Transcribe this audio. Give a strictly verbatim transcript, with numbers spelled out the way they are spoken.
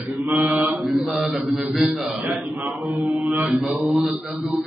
مما Mimma ka tɛmɛ fɛn kan. يجمعون. Yajma'una danfɛnw.